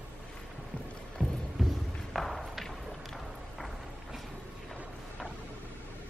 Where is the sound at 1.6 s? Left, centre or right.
Centre.